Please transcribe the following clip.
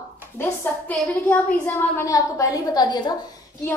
दे सकते हैं। देखिए यहाँ पे is M R मैंने आपको पहले ही बता दिया था कि।